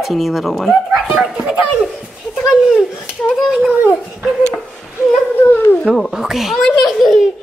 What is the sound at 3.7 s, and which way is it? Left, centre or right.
Speech, right.